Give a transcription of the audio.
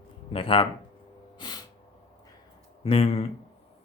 นะครับ 1